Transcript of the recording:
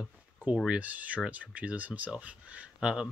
Cool reassurance from Jesus himself.